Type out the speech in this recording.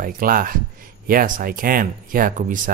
Baiklah. Yes, I can. Ya, aku bisa.